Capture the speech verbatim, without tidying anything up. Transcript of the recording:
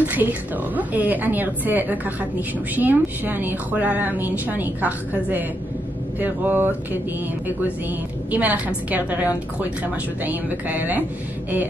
נתחיל לכתוב. אני ארצה לקחת נשנושים, שאני יכולה להאמין שאני אקח כזה פירות, קדים, אגוזים. אם אין לכם סכרת הריון, תיקחו איתכם משהו טעים וכאלה.